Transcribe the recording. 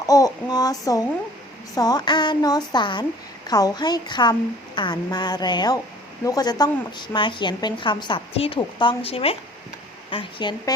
โองอสงสออานอสาร เขาให้คำอ่านมาแล้ว ลูกก็จะต้องมาเขียนเป็นคำศัพท์ที่ถูกต้องใช่ไหม อ่ะเขียนเป็น